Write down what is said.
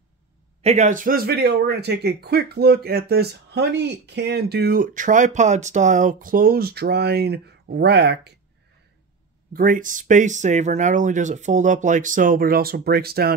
Hey guys, for this video, we're going to take a quick look at this HoneyCanDo tripod style clothes drying rack. Great space saver. Not only does it fold up like so, but it also breaks down.